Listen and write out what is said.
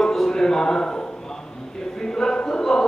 उसने माना तो कि फितरत खुद।